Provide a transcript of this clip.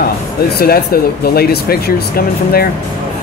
So that's the latest pictures coming from there?